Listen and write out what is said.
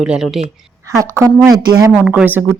উলিয়ালোঁ দেই। হাতখন মই এতিয়াহে মন কৰিছোঁ।